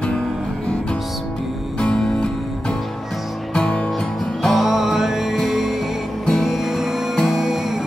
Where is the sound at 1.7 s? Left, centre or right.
Centre.